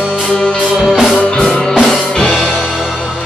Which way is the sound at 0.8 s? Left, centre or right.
Centre.